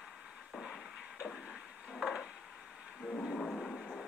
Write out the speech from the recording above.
(no speech)